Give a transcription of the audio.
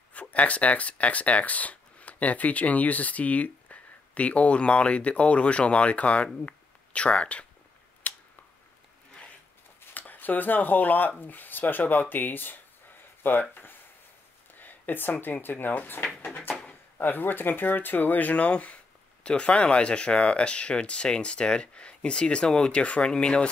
XXXX, and it features and uses the old Molly, the old original Mollycart tract. So there's not a whole lot special about these, but it's something to note. If we were to compare it to original, to a finalized, I should say instead, you can see there's no real different. You may notice